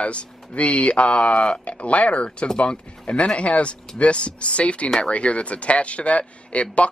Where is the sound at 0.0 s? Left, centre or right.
Left.